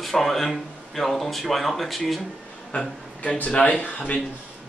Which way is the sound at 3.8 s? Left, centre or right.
Left.